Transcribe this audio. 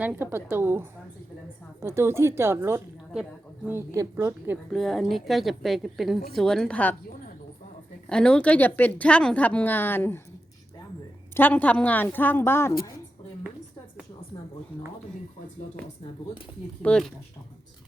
นั่นก็ประตู ประตูที่จอดรถเก็บมีเก็บรถเก็บเรือ อันนี้ก็จะเป็นสวนผัก อันนู้นก็จะเป็นช่างทำงาน ช่างทำงานข้างบ้าน Bremen-Münster zwischen Osnabrück Nord und dem Kreuz Lotte Osnabrück 4 เปิด Kilometer stockend.